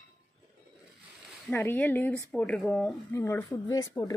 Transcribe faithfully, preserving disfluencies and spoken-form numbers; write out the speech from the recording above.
நிறைய லீவ்ஸ் போட்டிருக்கோம், எங்களோட ஃபுட் வேஸ்ட் போட்டிருக்கோம்.